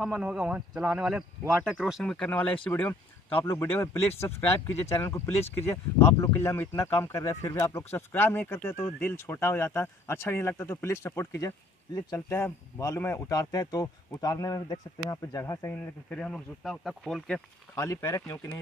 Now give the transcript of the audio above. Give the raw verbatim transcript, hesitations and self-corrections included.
मन होगा वहाँ चलाने वाले, वाटर क्रॉसिंग भी करने वाले इस वीडियो में। तो आप लोग वीडियो में प्लीज़ सब्सक्राइब कीजिए, चैनल को प्लीज़ कीजिए। आप लोग के लिए हम इतना काम कर रहे हैं, फिर भी आप लोग सब्सक्राइब नहीं करते तो दिल छोटा हो जाता है, अच्छा नहीं लगता, तो प्लीज़ सपोर्ट कीजिए। प्लीज़ चलते हैं बालू में उतारते हैं। तो उतारने में भी देख सकते हैं यहाँ पे जगह सही नहीं, लेकिन फिर हम लोग जूता उता खोल के खाली पैर, क्योंकि नहीं।